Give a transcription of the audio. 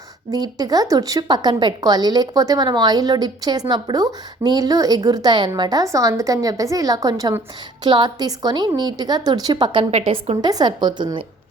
నీట్గా తుడిచి పక్కన పెట్టుకోవాలి. లేకపోతే మనం ఆయిల్లో డిప్ చేసినప్పుడు నీళ్ళు ఎగురుతాయి అన్నమాట. సో అందుకని చెప్పేసి ఇలా కొంచెం క్లాత్ తీసుకొని నీట్గా తుడిచి పక్కన పెట్టేసుకుంటే సరిపోతుంది.